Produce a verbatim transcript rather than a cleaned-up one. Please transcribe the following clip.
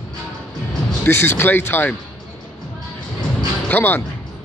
This is playtime. Come on.